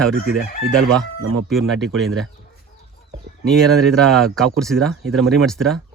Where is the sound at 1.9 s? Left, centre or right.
Centre.